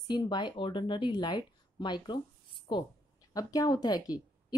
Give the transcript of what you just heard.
Seen by ordinary light microscope. अब क्या होता है कि